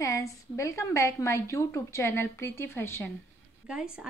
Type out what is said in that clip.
Friends, welcome back my YouTube channel Preeti Fashion. Guys,